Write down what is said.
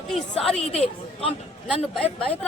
ప్రతిసారి ఇదే నన్ను.